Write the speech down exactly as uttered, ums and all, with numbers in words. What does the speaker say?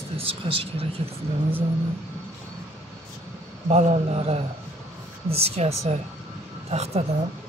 Chiqarishga harakat qilamiz uni. Balonlari, diskasi taxtadan.